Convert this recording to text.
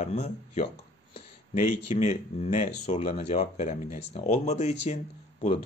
Mı? Yok. Neyi, kimi, ne sorularına cevap veren bir nesne olmadığı için bu da